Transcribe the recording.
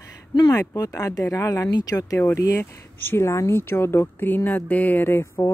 Nu mai pot adera la nicio teorie și la nicio doctrină de reformă.